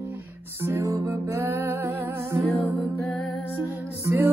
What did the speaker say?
Silver bells, silver bells.